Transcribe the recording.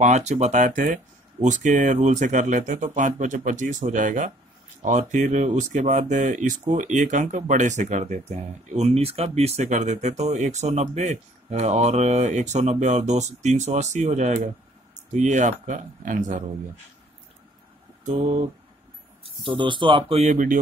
5 बताए थे उसके रूल से कर लेते हैं तो 5 5 25 हो जाएगा। और फिर उसके बाद इसको एक अंक बड़े से कर देते हैं, 19 का 20 से कर देते हैं तो 190 और 190 और 380 हो जाएगा। तो ये आपका आंसर हो गया। तो दोस्तों आपको ये वीडियो।